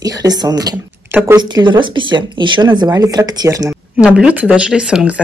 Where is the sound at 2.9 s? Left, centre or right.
Right.